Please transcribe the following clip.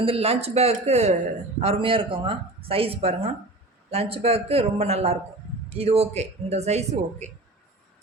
வந்து lunch bag அருமையாக இருக்குங்க. சைஸ் பாருங்கள், லஞ்ச் பேக்கு ரொம்ப நல்லாயிருக்கும். இது ஓகே, இந்த சைஸு ஓகே.